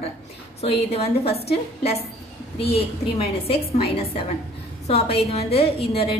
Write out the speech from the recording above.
So இது வந்து first plus 3 minus x minus 7. So அப்போ இது வந்து இந்த.